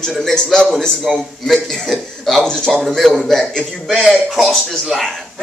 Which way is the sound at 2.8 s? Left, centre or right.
Centre.